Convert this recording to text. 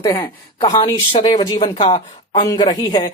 हैं। कहानी सदैव जीवन का अंग रही है।